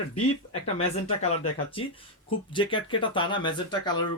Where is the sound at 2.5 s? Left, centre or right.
Centre.